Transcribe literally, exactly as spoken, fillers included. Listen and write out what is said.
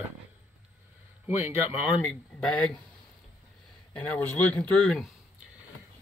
I went and got my army bag, and I was looking through, and